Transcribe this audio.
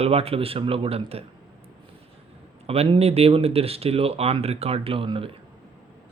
అలవాట్ల విషయంలో కూడా అంతే. అవన్నీ దేవుని దృష్టిలో ఆన్ రికార్డ్లో ఉన్నవి.